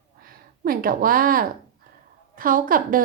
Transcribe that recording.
เหมือนกับว่า เขากลับเดิน